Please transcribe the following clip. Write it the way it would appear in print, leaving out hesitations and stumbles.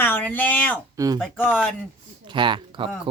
มานั่นแล้ว ไปก่อน ค่ะ ขอบคุณ